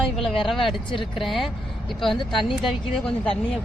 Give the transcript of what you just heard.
இவ்வளோ விரவை அடிச்சிருக்கிறேன். இப்போ வந்து தண்ணி தவிக்குது, கொஞ்சம் தண்ணியை.